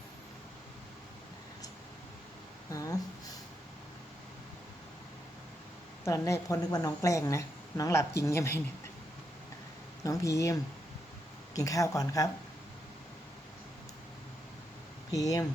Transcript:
อ๋อ ตอนแรกพ่อนึกว่าน้องแกล้งนะ น้องหลับจริงใช่ไหมเนี่ย น้องพีม กินข้าวก่อนครับ พีม